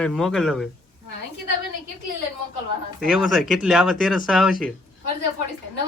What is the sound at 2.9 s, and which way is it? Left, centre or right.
Speech, centre.